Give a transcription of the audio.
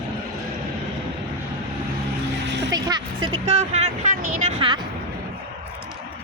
สติกเกอร์ข้างนี้นะคะ